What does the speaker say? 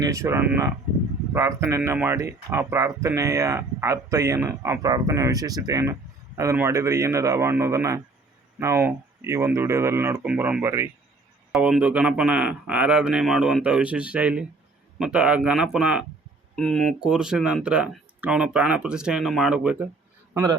ವಿಘ್ನೇಶ್ವರನ ಪ್ರಾರ್ಥನೆಯನ್ನು ಮಾಡಿ, ಆ ಪ್ರಾರ್ಥನೆಯ ಅರ್ಥ ಏನು, ಆ ಪ್ರಾರ್ಥನೆಯ ವಿಶೇಷತೆ ಏನು, ಅದನ್ನು ಮಾಡಿದರೆ ಏನು ಲಾಭ ಅನ್ನೋದನ್ನು ನಾವು ಈ ಒಂದು ವಿಡಿಯೋದಲ್ಲಿ ನೋಡ್ಕೊಂಬರೋಣ ಬರ್ರಿ. ಆ ಒಂದು ಗಣಪನ ಆರಾಧನೆ ಮಾಡುವಂಥ ವಿಶೇಷ ಶೈಲಿ ಮತ್ತು ಆ ಗಣಪನ ಕೂರಿಸಿದ ನಂತರ ಅವನ ಪ್ರಾಣ ಪ್ರತಿಷ್ಠೆಯನ್ನು ಮಾಡಬೇಕು ಅಂದ್ರೆ.